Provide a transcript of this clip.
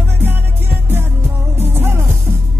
Gotta get that low. Tell 'em.